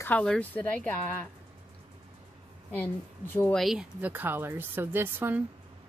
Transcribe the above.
Colors that I got. Enjoy the colors. So this one